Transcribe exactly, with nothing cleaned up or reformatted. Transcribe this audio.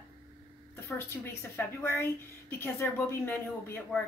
the first two weeks of February, because there will be men who will be at work.